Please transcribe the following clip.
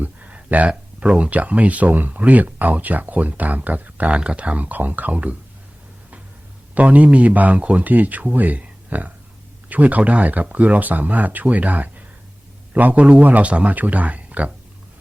และพระองค์จะไม่ทรงเรียกเอาจากคนตามการกระทำของเขาหรือ ตอนนี้มีบางคนที่ช่วยเขาได้ครับคือเราสามารถช่วยได้ เราก็รู้ว่าเราสามารถช่วยได้ครับ